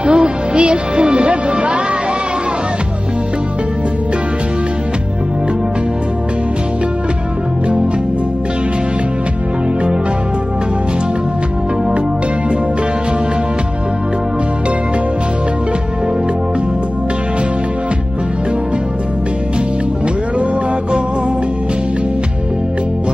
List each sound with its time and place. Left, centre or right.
0.0 s speech: right